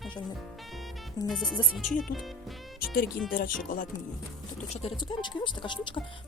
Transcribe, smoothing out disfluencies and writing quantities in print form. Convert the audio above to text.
На жаль, не засвічує тут. 4 кіндера шоколад міні. Тобто 4 цукерочки, ось така штучка.